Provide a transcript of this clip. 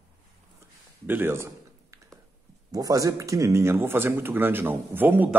Beleza. Vou fazer pequenininha, não vou fazer muito grande não. Vou mudar.